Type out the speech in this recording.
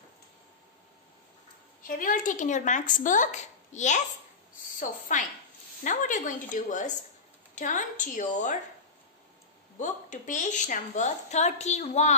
Have you all taken your maths book? Yes? So fine. Now what you're going to do is turn to your book to page number 31.